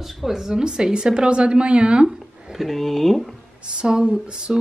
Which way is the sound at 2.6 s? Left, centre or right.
Centre.